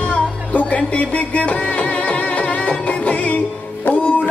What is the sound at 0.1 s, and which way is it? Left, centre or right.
Music, left.